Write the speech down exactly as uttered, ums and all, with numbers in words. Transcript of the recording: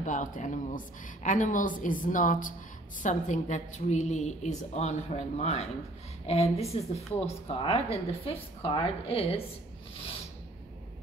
About animals. Animals is not something that really is on her mind. And this is the fourth card, and the fifth card is.